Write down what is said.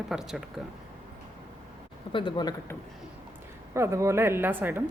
പറിച്ചെടുക്കുക. അപ്പോൾ ഇതുപോലെ കിട്ടും. അപ്പോൾ അതുപോലെ എല്ലാ സൈഡും.